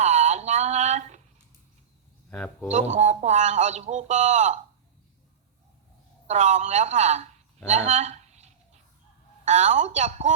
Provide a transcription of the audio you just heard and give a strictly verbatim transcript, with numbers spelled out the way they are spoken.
นะฮะ ครับผม ทุกแนวทางอชมพู่ก็ กรองแล้วค่ะ นะคะ เอาจับคู่